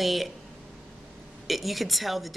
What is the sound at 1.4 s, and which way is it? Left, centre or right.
Speech, centre.